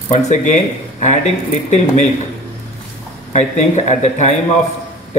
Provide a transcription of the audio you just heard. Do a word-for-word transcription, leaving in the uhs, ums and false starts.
Once again, adding little milk. I think at the time of